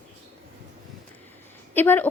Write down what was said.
এবার।